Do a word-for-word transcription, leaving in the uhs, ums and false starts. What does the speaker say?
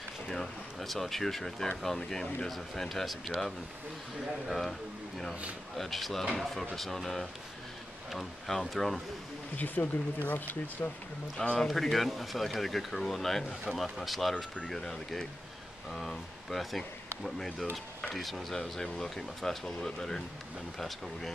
You know, that's all Chooch right there calling the game. He does a fantastic job, and uh, you know, that just allows me to focus on uh, on how I'm throwing them. Did you feel good with your off-speed stuff? Uh, pretty good. I felt like I had a good curveball tonight. I felt my, my slider was pretty good out of the gate. Um, but I think what made those decent was that I was able to locate my fastball a little bit better than the past couple games.